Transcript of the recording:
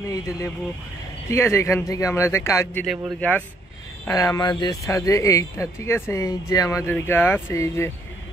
এই যে লেবু, ঠিক আছে, এখান থেকে আমরা কাগজি লেবুর গাছ, আর আমাদের ছাদে এইটা, ঠিক আছে, এই যে আমাদের গাছ, এই যে।